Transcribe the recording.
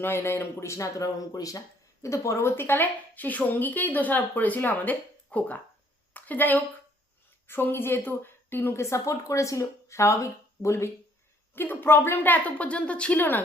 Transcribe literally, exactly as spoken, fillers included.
নয় না, এরম করিস না, তোরা ওরম করিস না। কিন্তু পরবর্তীকালে সেই সঙ্গীকেই দোষারোপ করেছিল আমাদের খোকা। সে যাই হোক, সঙ্গী যেহেতু টিনুকে সাপোর্ট করেছিল, স্বাভাবিক বলবেই। কিন্তু প্রবলেমটা এত পর্যন্ত ছিল না।